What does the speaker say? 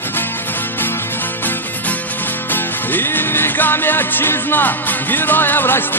И веками отчизна героев растила.